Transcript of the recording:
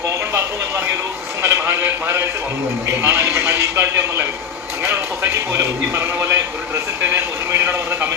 Common bathroom എന്ന് പറഞ്ഞൊരു system തന്നെ മഹാരാജ്യത്തിൽ വന്നു. ആണായാലും പെണ്ണായാലും ഈക്വാലിറ്റി എന്നുള്ള ലെവലിൽ. അങ്ങനെയുള്ള സൊസൈറ്റി പോലും ഈ പറഞ്ഞ പോലെ ഒരു ഡ്രസ്സ് ഇട്ടതിനെ സോഷ്യൽ മീഡിയയിലൂടെ വെറുതെ കമന്റ്.